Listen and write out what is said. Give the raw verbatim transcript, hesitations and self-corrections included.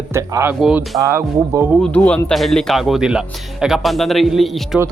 ಆಗೋ ಆಗಬಹುದು ಅಂತ ಹೇಳಲಿಕ್ಕೆ ಆಗೋದಿಲ್ಲ. ಯಾಕಪ್ಪ ಅಂತಂದರೆ ಇಲ್ಲಿ ಇಷ್ಟೊತ್ತು.